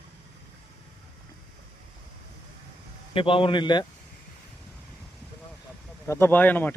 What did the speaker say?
పామురు నీళ్ళే, పెద్ద బావి అన్నమాట.